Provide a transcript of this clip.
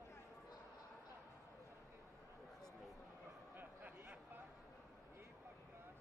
Ipak.